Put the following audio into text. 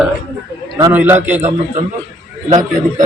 ನಾನು ಇಲಾಖೆಯ ಗಮನಕ್ಕೆ ತಂದು ಇಲಾಖೆ ಅಧಿಕಾರಿ.